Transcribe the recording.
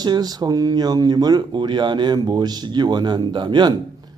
성령님을 우리 안에 모시기 원한다면